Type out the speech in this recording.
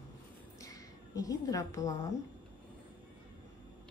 Гидроплан.